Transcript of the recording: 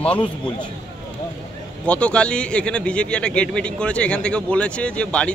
মানুষ বলছে। গতকালই এখানে বিজেপি একটা গেট মিটিং করেছে, এখান থেকে বলেছে যে বাড়ি।